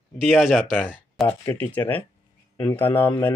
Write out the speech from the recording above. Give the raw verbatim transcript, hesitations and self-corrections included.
दिया जाता है। आपके टीचर हैं, उनका नाम मैंने।